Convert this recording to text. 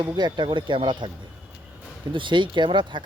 বুকে একটা করে ক্যামেরা থাকবে, কিন্তু সেই ক্যামেরা থাকা।